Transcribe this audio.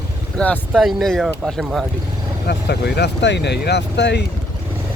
রাস্তাই নেই আমার পাশে মাটি। রাস্তা কই? রাস্তাই নাই, রাস্তাই।